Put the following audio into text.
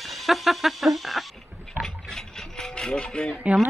Jel